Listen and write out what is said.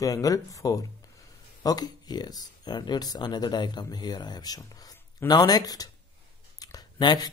To angle 4. Okay, yes, and it's another diagram here I have shown. Now next.